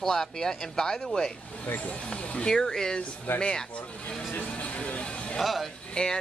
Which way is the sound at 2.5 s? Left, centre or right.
Centre.